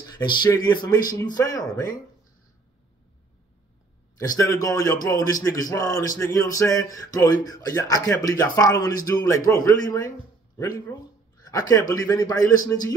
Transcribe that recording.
And share the information you found, man. Instead of going, yo, bro, this nigga's wrong, this nigga, you know what I'm saying? Bro, I can't believe y'all following this dude. Like, bro, really, man? Really, bro? I can't believe anybody listening to you.